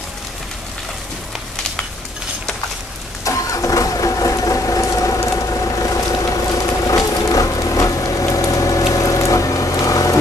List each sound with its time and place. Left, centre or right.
3.3 s vehicle: left